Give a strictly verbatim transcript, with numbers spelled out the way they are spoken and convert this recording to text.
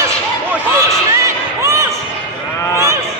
Push, Nick! Push! Ah.